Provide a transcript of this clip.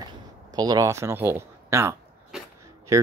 Pull it off in a hole. Now,